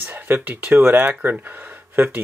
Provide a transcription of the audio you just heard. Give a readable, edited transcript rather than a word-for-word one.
52 at Akron, 50.